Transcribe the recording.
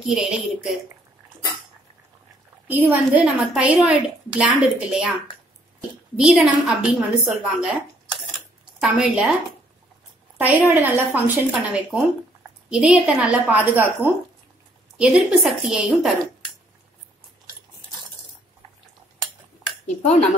கீரையில இருக்கு. இது வந்து நம்ம தைராய்டு கிளாண்ட் இருக்கு இல்லையா, வீதனம் அப்படின்னு வந்து சொல்வாங்க தமிழ்ல. தைராய்டு நல்லா ஃபங்க்ஷன் பண்ண வைக்கும், இதயத்தை நல்லா பாதுகாக்கும், எதிர்ப்பு சக்தியையும் தரும். இப்போ நம்ம